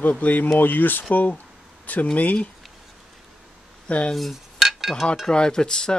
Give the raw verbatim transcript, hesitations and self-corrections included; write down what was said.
Probably more useful to me than the hard drive itself.